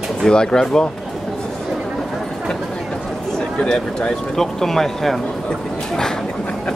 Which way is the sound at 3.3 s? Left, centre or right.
Centre.